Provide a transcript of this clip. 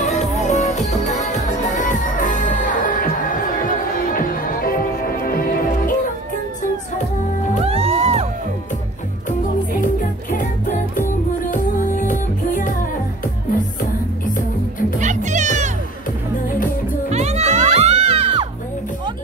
이런 감정처럼 곰곰이 생각해봐도 물음표야. 낯선 이 손 너에게도.